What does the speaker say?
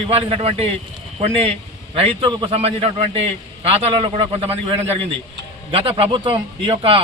ఇవ్వాల్సినటువంటి కొన్ని రైతుకు సంబంధించినటువంటి ఖాతాలలో కూడా కొంతమందికి వేయడం జరిగింది. గత ప్రభుత్వం ఈ యొక్క